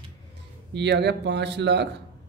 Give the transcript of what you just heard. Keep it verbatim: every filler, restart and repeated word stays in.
ये आ गया पाँच लाख।